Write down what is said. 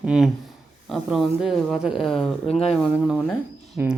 அப்புறம் வந்து வெங்காயம் வதங்கினோடனே.